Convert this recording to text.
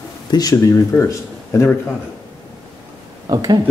These should be reversed. I never caught it. Okay.